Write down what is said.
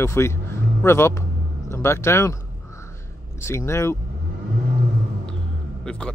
If we rev up and back down, you see now we've got